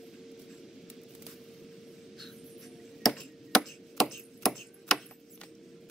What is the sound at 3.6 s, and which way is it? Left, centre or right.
Chopping, centre.